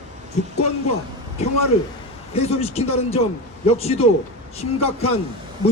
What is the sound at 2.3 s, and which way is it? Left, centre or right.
A man's voice, centre.